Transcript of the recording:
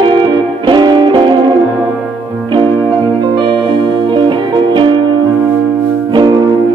(no speech)